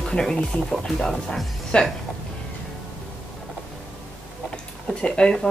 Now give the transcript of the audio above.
Couldn't really see properly the other time. So put it over.